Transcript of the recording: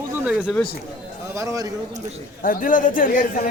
ওজন হয়ে গেছে বেশি। 12 বাড়ি ওজন বেশি। দিলে দেখছেন গাড়ি।